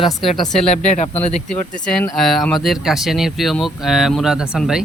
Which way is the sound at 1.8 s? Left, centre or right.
Centre.